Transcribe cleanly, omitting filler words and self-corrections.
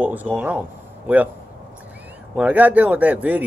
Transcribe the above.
What was going on. Well, when I got done with that video,